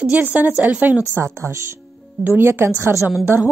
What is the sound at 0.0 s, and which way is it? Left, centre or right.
Speech, right.